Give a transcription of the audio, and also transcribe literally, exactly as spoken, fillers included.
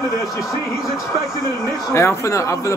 This, you see, he's expected it initially. Hey, I'm finna, I'm finna.